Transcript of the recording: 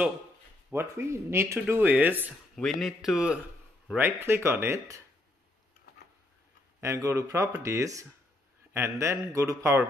So what we need to do is we need to right click on it and go to properties and then go to power.